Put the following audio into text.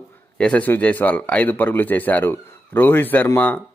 యశస్వి జైస్వాల్ 5 పరుగులు చేశారు. రోహిత్ శర్మ,